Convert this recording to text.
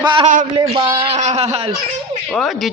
बापले बाल। ओ।